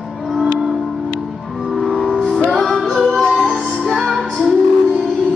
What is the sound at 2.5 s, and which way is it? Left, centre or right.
Music, centre.